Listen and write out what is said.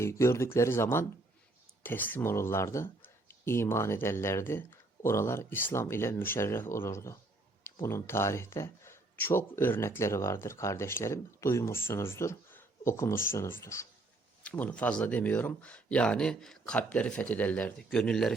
Gördükleri zaman teslim olurlardı, iman ederlerdi. Oralar İslam ile müşerref olurdu. Bunun tarihte çok örnekleri vardır kardeşlerim. Duymuşsunuzdur, okumuşsunuzdur. Bunu fazla demiyorum. Yani kalpleri fethederlerdi, gönülleri.